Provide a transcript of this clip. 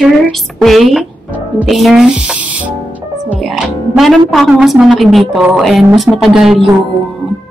Spray container. So, yan. Meron pa akong mas malaki dito and mas matagal yung